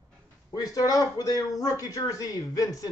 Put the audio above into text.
We start off with a rookie jersey, Vincent.